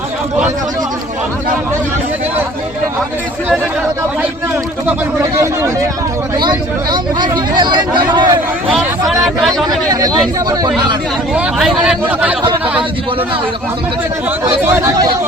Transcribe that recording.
যদি বলো না ওইরকম।